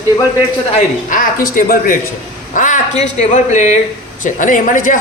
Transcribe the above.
Stable plate છે તો આ રહી. આ આખી સ્ટેબલ પ્લેટ છે, આ આખી સ્ટેબલ પ્લેટ છે અને એમાંની જે